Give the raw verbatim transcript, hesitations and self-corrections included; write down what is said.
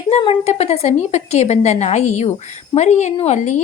ಯಜ್ಞಮಂಟಪದ ಸಮೀಪಕ್ಕೆ ಬಂದ ನಾಯಿಯು ಮರಿಯನ್ನು ಅಲ್ಲಿಯೇ.